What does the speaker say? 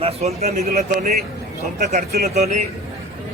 నా సొంత నిధులతోని, సొంత ఖర్చులతోని.